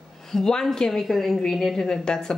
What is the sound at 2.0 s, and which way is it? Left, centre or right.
Speech, left.